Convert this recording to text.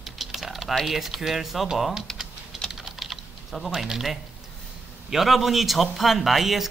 자, MySQL 서버가 있는데 여러분이 접한